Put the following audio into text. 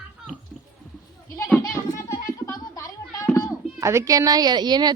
ಅದಕ್ಕೆ ನಾ ಏನು.